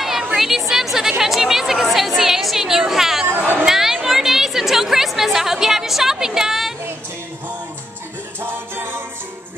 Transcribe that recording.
I'm Brandy Sims with the Country Music Association. You have 9 more days until Christmas. I hope you have your shopping done.